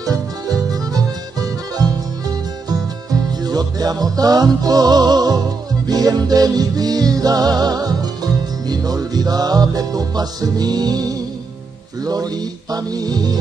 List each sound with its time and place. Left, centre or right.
3.4 s music: right